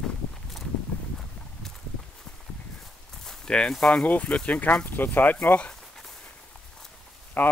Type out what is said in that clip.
Der Endbahnhof Lütjenkamp zurzeit noch.